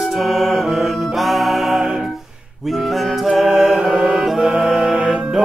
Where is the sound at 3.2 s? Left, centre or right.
Centre.